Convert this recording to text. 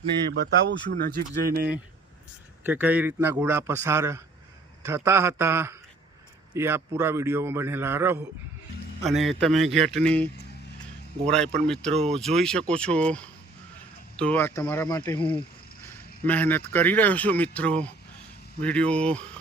ને બતાવું છું નજીક જઈને કે કઈ રીતના ઘોડા પસાર થતા હતા, એ આ પૂરા વિડીયોમાં બનેલા રહો. અને તમે ગેટની ગોળાઈ પણ મિત્રો જોઈ શકો છો. તો આ તમારા માટે હું મહેનત કરી રહ્યો છું મિત્રો, વિડીયો.